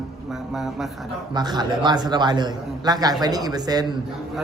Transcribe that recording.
มาขาดครับ มาขาดเลยมาสบายเลย ร่างกายไฟต์นี้กี่เปอร์เซ็นต์